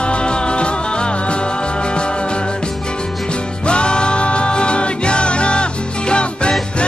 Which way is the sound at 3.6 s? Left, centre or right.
Left.